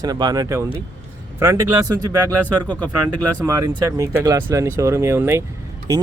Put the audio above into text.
బానటే ఉంది. Front glass నుంచి back glass వరకు ఒక ఫ్రంట్ గ్లాస్ మారింది సార్. మిగతా గ్లాసులు అన్ని షోరూమే ఉన్నాయి.